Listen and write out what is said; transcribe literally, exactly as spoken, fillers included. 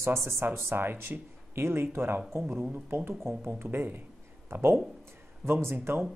Só acessar o site eleitoral com bruno ponto com ponto b r, tá bom? Vamos então.